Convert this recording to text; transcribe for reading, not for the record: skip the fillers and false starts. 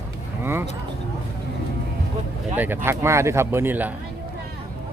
ได้กระทักมาด้วยครับเบอร์นี้ละ